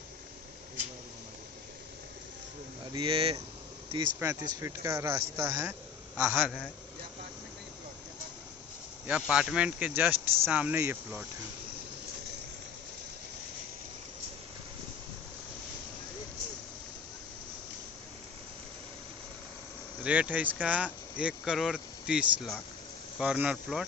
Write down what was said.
और ये 30-35 फीट का रास्ता है, आहर है। यह अपार्टमेंट के जस्ट सामने ये प्लॉट है। रेट है इसका 1 करोड़ 30 लाख, कॉर्नर प्लॉट।